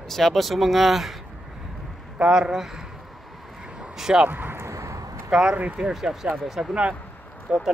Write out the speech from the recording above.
Sia ba su manga car shop, car repair shop sia ba. Saguna totally